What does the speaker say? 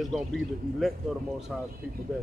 It's going to be the elect of the Most High's people that